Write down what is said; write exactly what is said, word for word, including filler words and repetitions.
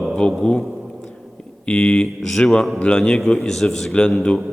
Bogu i żyła dla Niego i ze względu